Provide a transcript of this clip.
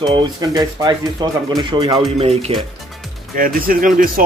So it's gonna be a spicy sauce. I'm gonna show you how you make it. Yeah, this is gonna be sauce.